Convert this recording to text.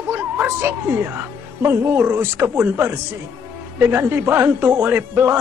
Kebun persik? Iya, mengurus kebun persik dengan dibantu oleh